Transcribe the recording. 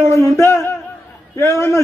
ఉంటే ఏమన్నా.